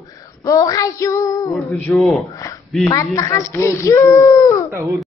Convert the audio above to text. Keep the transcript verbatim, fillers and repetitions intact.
Муухай шүү. Хөөрхөн шүү. Би Бадгалсан шүү. Та.